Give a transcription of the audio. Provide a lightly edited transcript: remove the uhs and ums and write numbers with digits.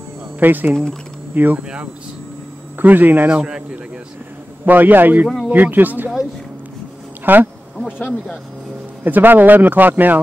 Facing you. I mean, I was cruising, I know. Distracted, I guess. Well, yeah, you're just... Time, guys? Huh? How much time you got? It's about 11 o'clock now.